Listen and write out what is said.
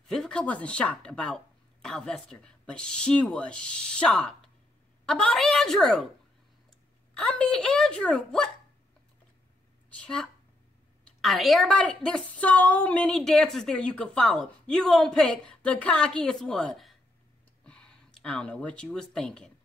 Vivica wasn't shocked about Alvester, but she was shocked about Andrew. I mean, Andrew, what? Out of everybody, there's so many dancers there you can follow. You gonna pick the cockiest one. I don't know what you was thinking.